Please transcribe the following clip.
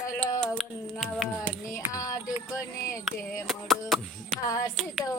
ఉన్నవారిని ఆదుకునే దేవుడు, ఆస్తితో.